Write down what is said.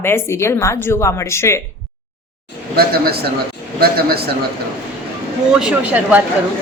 2 સિરિયલમાં જોવા મળશે. બસ, તમે શરૂઆત કરો. હું શું શરૂઆત કરું?